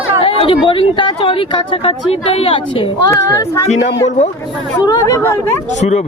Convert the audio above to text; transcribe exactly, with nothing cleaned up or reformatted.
ওই যে বোরিংটা আছে, ওরই কাছাকাছিতেই আছে। কি নাম বলবো? সুরভি বলবে। সুরভি।